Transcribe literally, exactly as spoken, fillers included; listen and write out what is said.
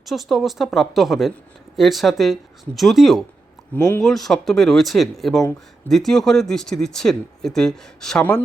উচ্চস্থ অবস্থা প্রাপ্ত হবেন। এর সাথে যদিও মঙ্গল সপ্তমে রয়েছেন এবং দ্বিতীয় ঘরে দৃষ্টি দিচ্ছেন, এতে সামান্য।